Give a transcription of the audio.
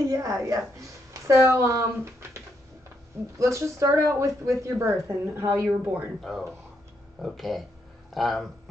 Yeah. So, let's just start out with your birth and how you were born. Oh, okay.